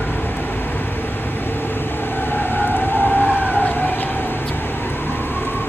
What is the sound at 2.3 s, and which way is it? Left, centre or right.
Siren, left.